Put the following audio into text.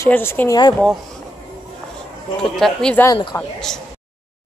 She has a skinny eyeball. Leave that in the comments.